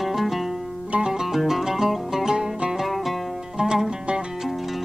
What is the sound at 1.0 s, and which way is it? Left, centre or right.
Music, right.